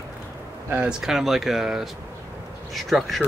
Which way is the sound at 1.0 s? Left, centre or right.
Centre.